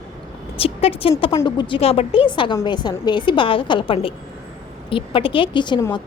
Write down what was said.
చిక్కటి చింతపండు గుజ్జు కాబట్టి సగం వేసాను. వేసి బాగా కలపండి. ఇప్పటికే కిచెన్ మొత్తం.